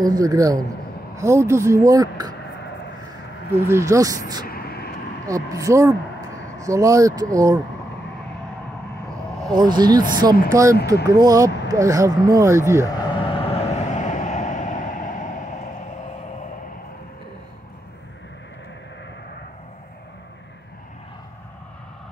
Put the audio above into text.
On the ground. How do they work? Do they just absorb the light, or they need some time to grow up? I have no idea.